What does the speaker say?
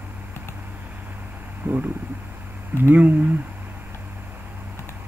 Go to new.